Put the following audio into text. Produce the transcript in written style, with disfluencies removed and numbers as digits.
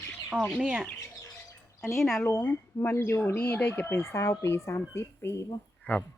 ออกเนี่ย อันนี้นะลุง มันอยู่นี่ได้จะเป๋น 20 ปี๋ 30 ปี๋บ่ ครับ